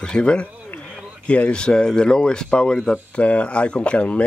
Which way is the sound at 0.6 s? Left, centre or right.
Left.